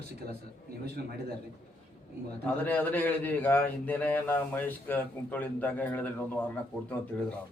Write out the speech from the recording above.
ಸಿಕ್ಕಿಲ್ಲ ಸರ್, ನಿವೇಶನ ಮಾಡಿದ್ದಾರೆ. ಆದರೆ ಅದನ್ನೇ ಹೇಳಿದ್ವಿ. ಈಗ ಹಿಂದೆನೇ ನಾ ಮಹೇಶ್ ಕುಮಟಳ್ಳಿ ಇದ್ದಾಗ ಹೇಳಿದ್ರೆ ಒಂದು ವಾರನ ಕೊಡ್ತೇವೆ ಅಂತ ಹೇಳಿದ್ರು ಅವ್ರು.